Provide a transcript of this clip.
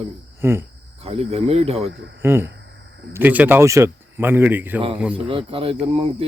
आम्ही. खाली घमेली ठेवायचो. त्याच्यात औषध भानगडी. हा, सगळं करायचं आणि मग ते.